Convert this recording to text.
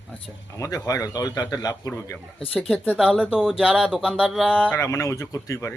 আচ্ছা। আমাদের হয় না, তাহলে তাতে লাভ করবো কি আমরা? সেক্ষেত্রে তাহলে তো যারা দোকানদাররা তারা মানে অভিযোগ করতেই পারে।